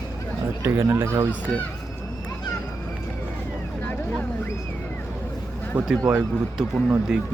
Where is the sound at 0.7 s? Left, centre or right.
Right.